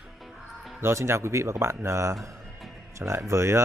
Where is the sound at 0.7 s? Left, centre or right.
Right.